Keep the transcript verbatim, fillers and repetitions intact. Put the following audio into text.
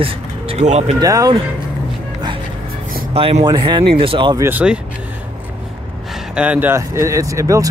To go up and down. I am one-handing this, obviously, and uh, it, it's, it builds.